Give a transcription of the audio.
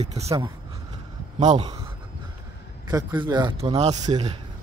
Vidite samo malo kako izgleda to naselje.